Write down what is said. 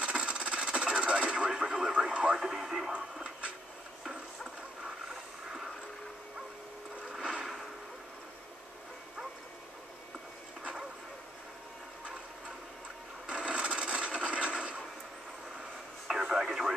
Care package ready for delivery. Mark the DZ. Care package ready.